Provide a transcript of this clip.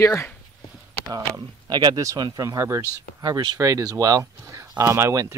Here, I got this one from Harbor Freight as well. I went through.